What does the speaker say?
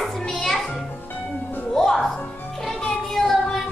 Смешек, глаз, крокодиловый.